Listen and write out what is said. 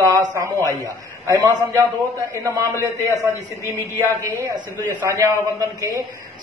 سامهون آئي آهي ۽ مان سمجهان ٿو ته ان معاملي تي اسان جي سنڌي ميڊيا کي، سنڌ جي ساڃاهه وندن کي.